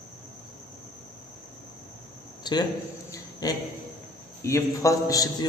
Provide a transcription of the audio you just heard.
ठीक है, ये फर्स्ट स्थिति।